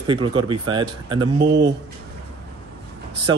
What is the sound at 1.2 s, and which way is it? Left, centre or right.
Speech, right.